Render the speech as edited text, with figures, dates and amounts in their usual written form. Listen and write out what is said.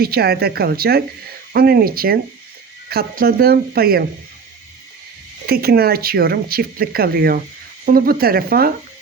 İçeride kalacak. Onun için katladığım payın tekini açıyorum. Çiftli kalıyor. Bunu bu tarafa.